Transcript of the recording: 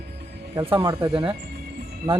ಕೆಲಸ ಮಾಡ್ತಾಯಿದ್ದೇನೆ. ನಾನು.